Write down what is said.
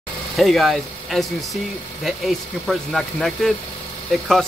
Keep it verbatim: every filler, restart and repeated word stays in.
Hey guys, as you can see, the A C compressor is not connected. It costs